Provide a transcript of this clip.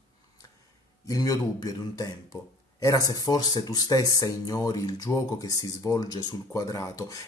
Il mio dubbio d'un tempo era se forse tu stessa ignori il giuoco che si svolge sul quadrato.